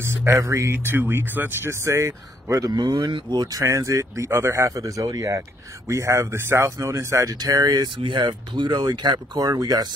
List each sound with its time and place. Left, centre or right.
0.1 s speech: right
1.7 s speech: right
2.7 s speech: right
3.6 s speech: right
5.0 s speech: right
5.9 s speech: right
8.0 s speech: right